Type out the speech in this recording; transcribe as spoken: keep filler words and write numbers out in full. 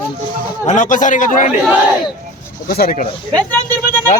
అన్న, ఒక్కసారి ఇక్కడ చూడండి, ఒక్కసారి ఇక్కడ. బెంద్రం తిరుపతి.